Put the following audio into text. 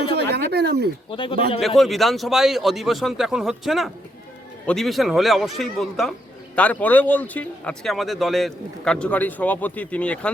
জানাবেন আপনি? দেখুন, বিধানসভায় অধিবেশন তো এখন হচ্ছে না, অধিবেশন হলে অবশ্যই বলতাম। তারপরে বলছি, আজকে আমাদের দলের কার্যকারী সভাপতি তিনি এখান।